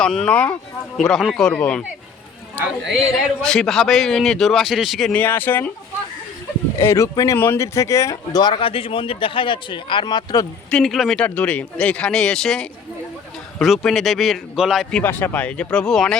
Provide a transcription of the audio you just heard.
অন্ন গ্রহণ করব। সেভাবেই ইনি দুর্বাসী ঋষিকে নিয়ে আসেন। এই রুক্মিণী মন্দির থেকে দ্বারকাধীশ মন্দির দেখা যাচ্ছে আর মাত্র 3 কিলোমিটার দূরে। এইখানে এসে রুক্মিণী দেবীর গলায় পিপাসা পায় যে প্রভু অনেক।